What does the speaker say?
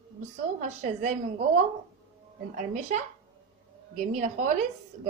بصوا هشه إزاي من جوه ومقرمشه، جميلة خالص.